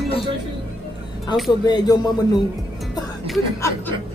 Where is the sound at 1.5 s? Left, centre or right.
Centre.